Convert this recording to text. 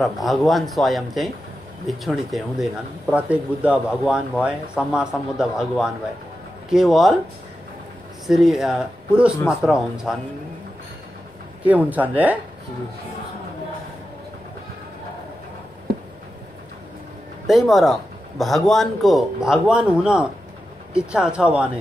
भगवान स्वयं चाहिँ भिक्षुणी चाहिँ हुँदैनन्। प्रत्येक बुद्ध भगवान भए, सम्मा सम्बुद्ध भगवान भए, केवल श्री पुरुष मात्र हुन्छन्। के हुन्छन् रे? त्यही भएर भगवान हुन इच्छा छ भने।